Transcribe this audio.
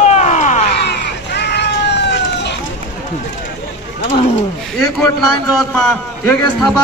A court line जजमा Yogesh Thapa.